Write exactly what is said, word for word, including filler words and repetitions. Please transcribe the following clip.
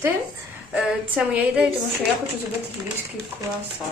Е, Це моя ідея, тому що я хочу зробити львівський круасан.